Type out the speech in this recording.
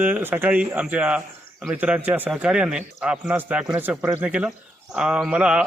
सकाळी आमच्या मित्रांच्या सहकार्याने आपणास दाखवण्याचा प्रयत्न केला. मला.